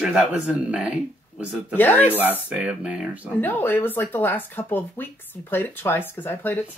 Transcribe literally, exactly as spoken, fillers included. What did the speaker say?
Sure that was in May? Was it the Yes. very last day of May or something? No, it was like the last couple of weeks. We played it twice because I played it.